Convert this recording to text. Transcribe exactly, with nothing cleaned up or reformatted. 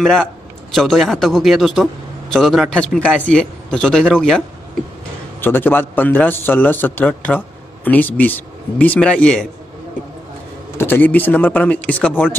मेरा चौदह यहाँ तक हो गया दोस्तों, चौदह दूना अट्ठाईस पिन का आईसी है तो चौदह इधर हो गया। चौदह के बाद पंद्रह, सोलह, सत्रह, अठारह, उन्नीस, बीस, बीस मेरा ये है। तो चलिए बीस नंबर पर हम इसका वोल्ट।